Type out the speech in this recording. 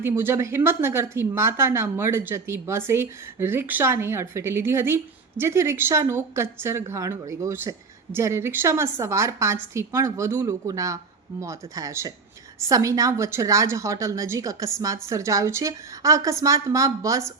મુજબ હિંમતનગરથી માતાના મઢ જતી બસે રિક્ષાને અડફેટે લીધી હતી, જેથી રિક્ષાનો કચ્ચર ઘાણ વળી ગયો છે, જ્યારે રિક્ષામાં સવાર 5થી પણ વધુ લોકોના મોત થયા છે. સમીના વચ્છરાજ હોટલ નજીક અકસ્માત સર્જાયો છે. આ અકસ્માતમાં બસ